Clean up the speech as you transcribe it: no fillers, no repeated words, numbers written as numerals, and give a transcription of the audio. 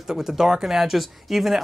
With the darkened edges, even